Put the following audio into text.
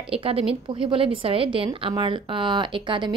একাডেমীত পঢ়িবলৈ বিচাৰে, then আমাৰ একাডেমীত।